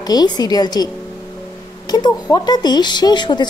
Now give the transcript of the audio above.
এই সিরিয়ালটি, কিন্তু হঠাৎই শেষ হতে।